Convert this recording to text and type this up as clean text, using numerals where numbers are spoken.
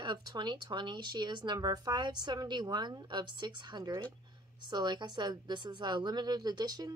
Of 2020, she is number 571 of 600. So like I said, this is a limited edition.